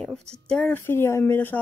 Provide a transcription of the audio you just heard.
Of de derde video inmiddels al.